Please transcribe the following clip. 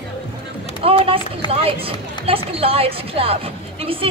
Oh, nice polite clap. Let me see.